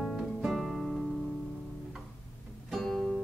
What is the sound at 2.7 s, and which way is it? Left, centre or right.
Music, centre.